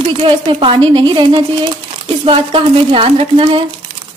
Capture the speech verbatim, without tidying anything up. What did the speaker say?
भी जो है इसमें पानी नहीं रहना चाहिए, इस बात का हमें ध्यान रखना है।